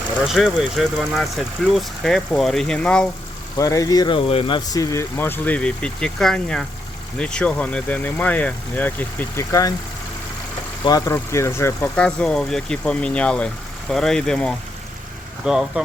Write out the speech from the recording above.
Рожевий G12, Хепу, оригінал. Перевірили на всі можливі підтікання. Нічого ніде немає, ніяких підтікань. Патрубки вже показував, які поміняли. Перейдемо до автомобіля.